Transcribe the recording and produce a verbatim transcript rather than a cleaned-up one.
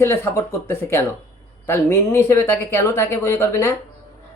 ছেলে সাপোর্ট করতেছে কেন? তাহলে মিন্নি হিসেবে তাকে কেন তাকে মনে করবে না?